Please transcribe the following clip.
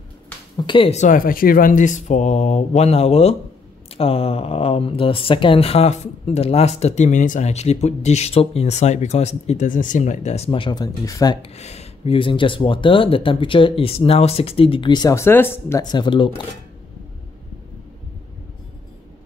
Okay, so I've actually run this for 1 hour. The second half, the last 30 minutes, I actually put dish soap inside because it doesn't seem like there's much of an effect using just water. The temperature is now 60 degrees Celsius. Let's have a look.